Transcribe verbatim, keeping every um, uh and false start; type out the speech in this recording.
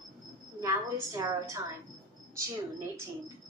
Now is tarot time, June eighteenth.